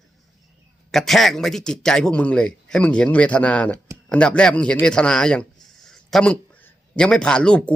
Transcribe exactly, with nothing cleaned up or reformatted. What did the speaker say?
กระแทกลงไปที่จิตใจพวกมึงเลย ให้มึงเห็นเวทนาน่ะ อันดับแรกมึงเห็นเวทนายัง ถ้ามึง ยังไม่ผ่านรูปกู